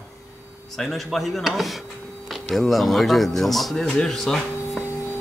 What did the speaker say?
Isso aí não enche barriga, não. Pelo amor de Deus. Só mata o desejo, só.